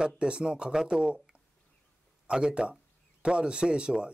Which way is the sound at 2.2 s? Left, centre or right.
Centre.